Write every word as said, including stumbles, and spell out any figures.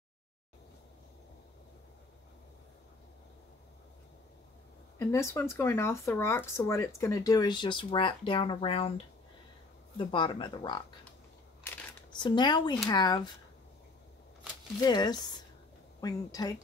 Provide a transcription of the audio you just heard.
And this one's going off the rock, so what it's gonna do is just wrap down around the bottom of the rock. So now we have this. We can take